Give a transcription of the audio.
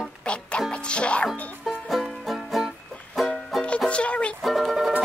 Picked up a cherry. A cherry.